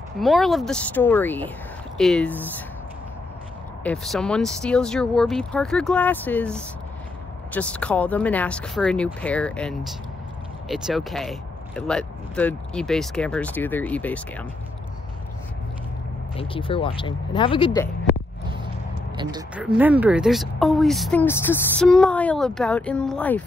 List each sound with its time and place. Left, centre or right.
0.2 s speech: centre
3.8 s speech: centre
16.3 s speech: centre
19.5 s speech: centre